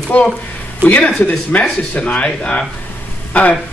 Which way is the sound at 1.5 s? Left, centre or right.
Left.